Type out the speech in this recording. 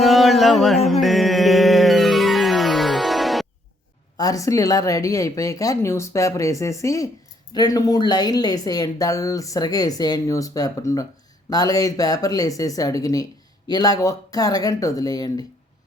అరిసెలు ఇలా రెడీ అయిపోయాక న్యూస్ పేపర్ వేసేసి 2-3 లైన్లు వేసేయండి, దళసరిగా వేసేయండి న్యూస్ పేపర్ను. 4-5 పేపర్లు వేసేసి అడుగుని ఇలాగ ఒక్క అరగంట వదిలేయండి.